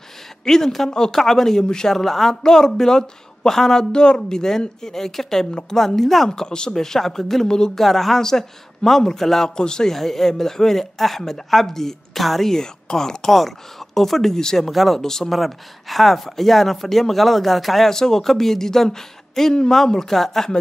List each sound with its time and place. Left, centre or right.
0.5 s speech: centre
3.9 s speech: left
6.3 s speech: centre
9.6 s a man's voice: centre
9.9 s speech: centre
14.7 s speech: centre
15.0 s speech: centre